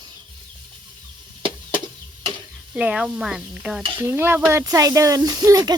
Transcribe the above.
แล้วมันก็ทิ้งระเบิดใส่เดิน แล้วก็